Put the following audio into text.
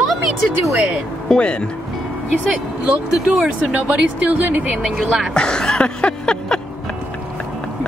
Told me to do it. When? You said lock the door so nobody steals anything, and then you laugh.